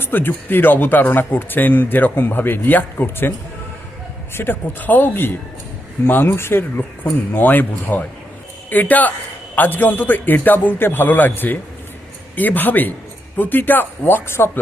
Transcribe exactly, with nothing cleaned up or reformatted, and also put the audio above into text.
যুক্তির অবতারণা করছেন, যেরকমভাবে রিয়াক্ট করছেন, সেটা কোথাও গিয়ে মানুষের লক্ষণ নয় বোধ হয়। এটা আজকে অন্তত এটা বলতে ভালো লাগছে, এভাবে প্রতিটা ওয়ার্কশপ।